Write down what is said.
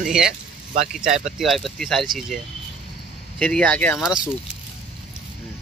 नहीं है, बाकी चाय पत्ती वाय पत्ती सारी चीज़ें हैं। फिर ये आ गया हमारा सूप।